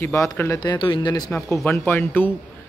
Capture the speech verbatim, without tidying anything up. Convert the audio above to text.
की बात कर लेते हैं तो इंजन इसमें आपको one point two.